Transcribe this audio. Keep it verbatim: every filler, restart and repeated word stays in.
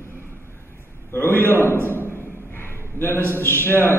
عيرنت ناس الشاعر.